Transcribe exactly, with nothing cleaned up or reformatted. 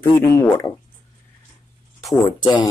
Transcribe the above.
Food and water. Poor thing.